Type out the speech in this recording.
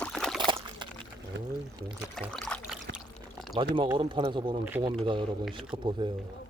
어이, 붕어 좋다. 마지막 얼음판에서 보는 붕어입니다, 여러분. 실컷 보세요.